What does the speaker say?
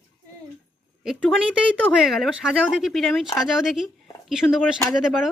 একটুখানিতেই তো হয়ে গেল। এবার সাজাও দেখি, পিরামিড সাজাও দেখি কি সুন্দর করে সাজাতে পারো।